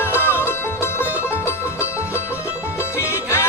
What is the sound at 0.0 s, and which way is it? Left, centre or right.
Music, left.